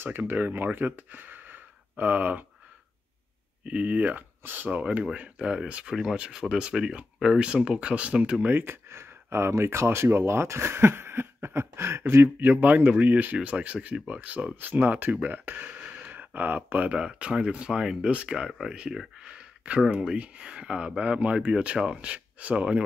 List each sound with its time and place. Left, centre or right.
0.3 s speech: right
3.6 s speech: right
4.4 s speech: right
4.6 s speech: right
5.9 s speech: centre
8.5 s speech: right
12.4 s speech: right
15.5 s a sound: right
16.1 s speech: right
16.9 s speech: right